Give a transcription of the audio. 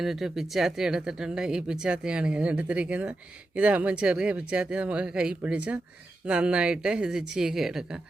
ഞാനൊരു പിച്ചാത്തി എടുത്തിട്ടുണ്ട്. ഈ പിച്ചാത്തിയാണ് ഞാൻ എടുത്തിരിക്കുന്നത്. ഇതാകുമ്പം ചെറിയ പിച്ചാത്തി നമുക്ക് കൈ പിടിച്ച് നന്നായിട്ട് ഇത് ചീകി എടുക്കാം.